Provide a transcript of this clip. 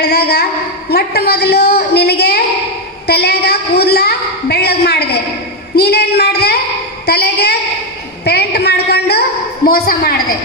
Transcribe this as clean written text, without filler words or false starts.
ಹೇಳಿದಾಗ, ಮೊಟ್ಟ ಮೊದಲು ನಿನಗೆ ತಲೆಯಾಗ ಕೂದಲ ಬೆಳ್ಳಗೆ ಮಾಡಿದೆ, ನೀನೇನು ಮಾಡಿದೆ? ತಲೆಗೆ ಪೇಂಟ್ ಮಾಡಿಕೊಂಡು ಮೋಸ ಮಾಡಿದೆ.